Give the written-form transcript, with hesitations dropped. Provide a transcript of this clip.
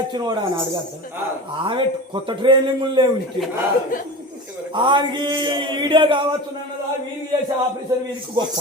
వచ్చినోడా అని అడగద్దా? ఆమె కొత్త ట్రైనింగ్ లేవు ఇంకే. ఆనికి ఈడే కావచ్చు అన్నదా, వీరికి చేసే ఆపరేషన్ వీరికి గొప్ప.